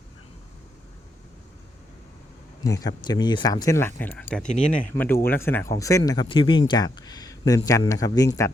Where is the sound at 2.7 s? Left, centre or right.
Centre.